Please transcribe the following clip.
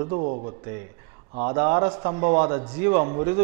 ಹೋಗುತ್ತೆ. ಆಧಾರ ಸ್ತಂಭವಾದ ಜೀವ ಮುರಿದು.